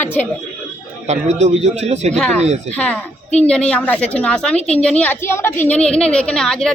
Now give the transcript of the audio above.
ছেলে। তার বিরুদ্ধে অভিযোগ ছিল, সেটা তো নিয়ে এসেছে। হ্যাঁ, তিনজনেই আমরা এসেছি, আসামি তিনজনই আছি আমরা, তিনজনই এখানে হাজিরা।